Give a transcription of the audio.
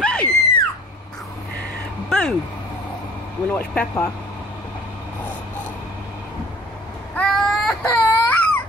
Boo! Boo! You wanna watch Peppa?